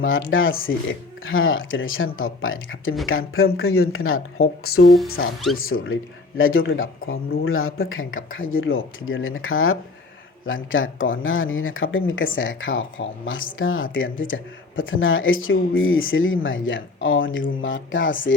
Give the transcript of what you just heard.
Mazda CX-5 Generation ต่อไปนะครับ จะมีการเพิ่มเครื่องยนต์ขนาด 6 สูบ 3.0 ลิตร และยกระดับความหรูหราเพื่อแข่งกับค่ายยุโรปทีเดียวเลยนะครับ หลังจากก่อนหน้านี้นะครับ ได้มีกระแสข่าวของ Mazda เตรียมที่จะพัฒนา SUV ซีรีส์ใหม่อย่าง All New Mazda.